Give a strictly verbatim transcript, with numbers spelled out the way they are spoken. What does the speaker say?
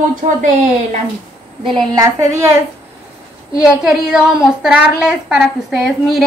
Mucho de la, del enlace diez y he querido mostrarles para que ustedes miren.